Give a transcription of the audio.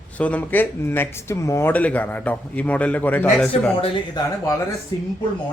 So നമുക്ക് next model കാണാം കേട്ടോ. ഈ മോഡലിന്റെ കുറെ colours. Model ഇതാണ്. വളരെ സിമ്പിൾ.